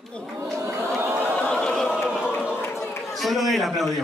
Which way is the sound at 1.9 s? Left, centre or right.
Centre.